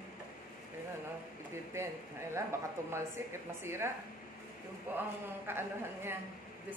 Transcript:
Pero no, ibibend. Ay lang, baka tumalsik at masira. Yun po ang kaanohan niya.